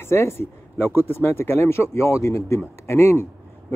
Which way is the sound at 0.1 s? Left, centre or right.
Left.